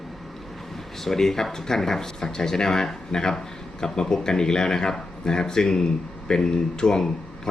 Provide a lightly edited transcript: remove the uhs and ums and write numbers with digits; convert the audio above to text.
สวัสดีครับทุกท่านครับศักดิ์ชัย Channel ฮะนะครับ กลับมาพบกันอีกแล้วนะครับ ซึ่งเป็นช่วง